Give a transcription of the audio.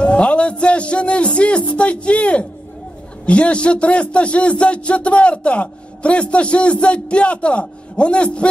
Але це ще не всі статті. Є ще 364, 365. Вони.